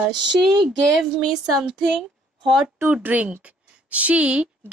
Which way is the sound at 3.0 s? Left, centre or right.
Right.